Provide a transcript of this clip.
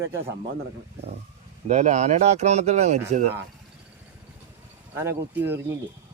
വെച്ചാ സംഭവം നടക്കണം. എന്തായാലും ആനയുടെ ആക്രമണത്തിലാണ് മരിച്ചത്. ആന കുത്തി എറിഞ്ഞില്ലേ.